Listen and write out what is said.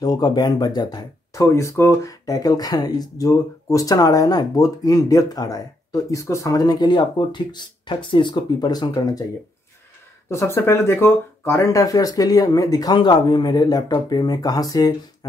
लोगों का बैंड बज जाता है। तो इसको टैकल जो क्वेश्चन आ रहा है ना, बहुत इन डेप्थ आ रहा है, तो इसको समझने के लिए आपको ठीक ठाक से इसको प्रिपरेशन करना चाहिए। तो सबसे पहले देखो, करंट अफेयर्स के लिए मैं दिखाऊंगा अभी मेरे लैपटॉप पे मैं कहाँ से